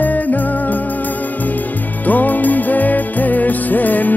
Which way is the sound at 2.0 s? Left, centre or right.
Left.